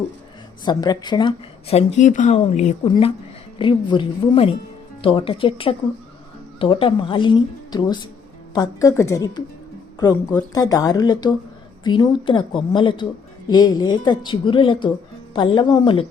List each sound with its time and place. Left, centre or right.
0.6 s speech: centre